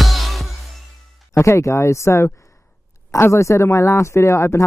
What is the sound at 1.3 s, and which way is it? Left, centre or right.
Speech, left.